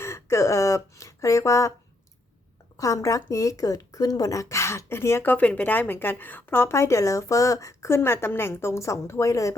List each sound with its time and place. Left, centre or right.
0.0 s a sound: left
2.7 s speech: left
5.3 s speech: centre; by 9.6 s left